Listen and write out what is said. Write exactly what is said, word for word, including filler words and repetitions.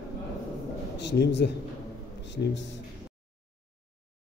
Ishlaymiz, ishlaymiz.